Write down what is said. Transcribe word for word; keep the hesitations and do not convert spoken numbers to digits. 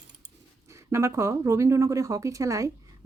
Number খ, রবীন্দ্রনগরে hockey খেলায়।